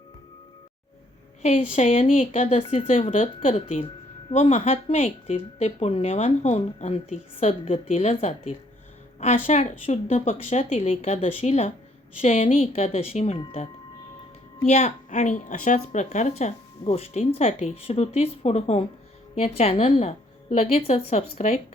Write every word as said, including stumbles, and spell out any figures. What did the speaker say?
हे शयनी एकादशीचे व्रत करतील व महात्म्य ऐकतील ते पुण्यवान होऊन अंती सद्गतीला जातील. आषाढ शुद्ध पक्षातील एकादशीला शयनी एकादशी म्हणतात. या आणि अशाच प्रकारच्या गोष्टींसाठी श्रुतीज फूड होम या चॅनलला लगेचच सबस्क्राईब.